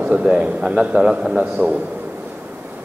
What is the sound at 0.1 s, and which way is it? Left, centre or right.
A man's voice, centre.